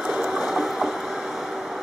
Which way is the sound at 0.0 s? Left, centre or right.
Centre.